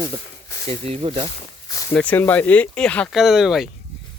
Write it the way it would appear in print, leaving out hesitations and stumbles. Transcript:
KG ওটা। দেখছেন ভাই, এই এই হাক্কা যাবে ভাই।